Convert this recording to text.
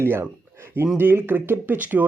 ഇന്ത്യയിൽ cricket pitch.